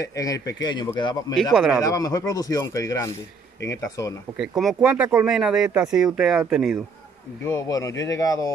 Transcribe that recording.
En el pequeño, porque me daba mejor producción que el grande en esta zona. Okay. ¿Cómo cuántas colmenas de estas sí usted ha tenido? Yo he llegado.